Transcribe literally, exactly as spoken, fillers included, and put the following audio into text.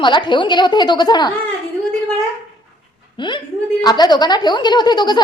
मला ठेवून गेले होते हे दोघ जण. हा, दिदू होती ना बाळा? हं? दिदू होती ना? आपल्या दोघांना ठेवून गेले होते हे दोघ जण.